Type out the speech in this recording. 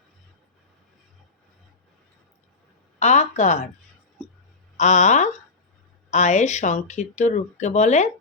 আকার। আ, আয়ের সংক্ষিপ্ত রূপকে বলে।